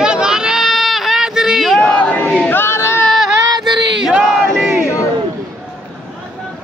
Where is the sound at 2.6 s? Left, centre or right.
Left.